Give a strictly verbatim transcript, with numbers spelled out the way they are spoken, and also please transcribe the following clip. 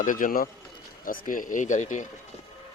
তাদের জন্য আজকে এই গাড়িটি।